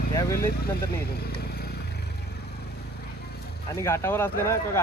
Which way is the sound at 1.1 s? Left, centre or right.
Left.